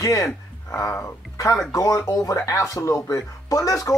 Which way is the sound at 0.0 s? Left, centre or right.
Left.